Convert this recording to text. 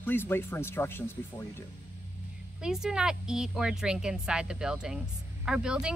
Please wait for instructions before you do. Please do not eat or drink inside the buildings. Our building